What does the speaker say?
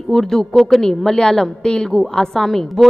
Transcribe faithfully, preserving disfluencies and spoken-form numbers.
Urdu, Konkani, Malayalam, Telugu, Asami.